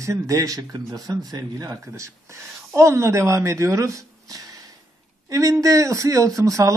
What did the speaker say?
D şıkkındasın sevgili arkadaşım. 10'la devam ediyoruz. Evinde ısı yalıtımı sağlam.